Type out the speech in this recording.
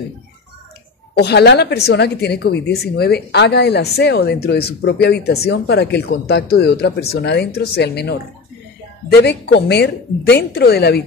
Ojalá la persona que tiene COVID-19 haga el aseo dentro de su propia habitación para que el contacto de otra persona dentro sea el menor. Debe comer dentro de la habitación.